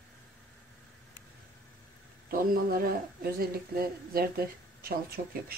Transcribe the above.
Dolmalara özellikle zerdeçal çok yakışıyor.